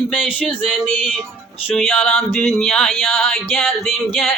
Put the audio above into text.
550. Şu yalan dünyaya geldim.